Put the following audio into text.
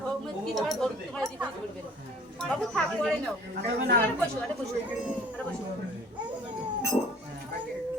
কি ধরে ধরুন, তোমার এদিকে ধরবেন। বাবু থাক, পরে নাও। আরে বসো, আরে বসো, আরে বসো।